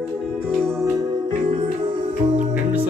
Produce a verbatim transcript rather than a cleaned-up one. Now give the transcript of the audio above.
రెండు.